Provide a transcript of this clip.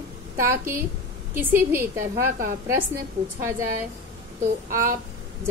ताकि किसी भी तरह का प्रश्न पूछा जाए तो आप।